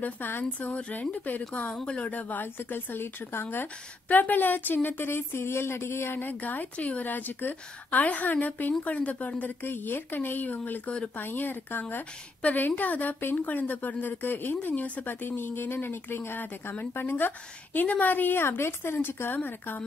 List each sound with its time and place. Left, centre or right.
0.0 s a woman's voice: left
6.2 s a woman's voice: left
9.4 s a woman's voice: left
15.2 s speech: left
17.7 s speech: left
19.3 s a woman's voice: left